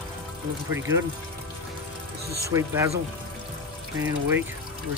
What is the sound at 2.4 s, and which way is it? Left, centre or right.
Speech, centre.